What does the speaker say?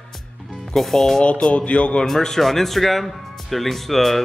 Go follow Alto, Diogo, and Mercer on Instagram. Their links.